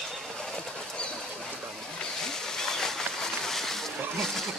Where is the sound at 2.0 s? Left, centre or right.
Centre.